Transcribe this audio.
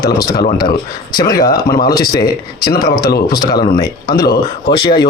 పుస్తకాలు అంటారు. చివరిగా మనం ఆలోచిస్తే చిన్న ప్రవక్తలు పుస్తకాలను ఉన్నాయి. అందులో హోషియా,